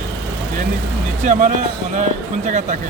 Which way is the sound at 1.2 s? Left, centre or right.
Right.